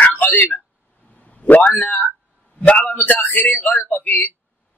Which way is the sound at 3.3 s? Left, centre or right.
Left.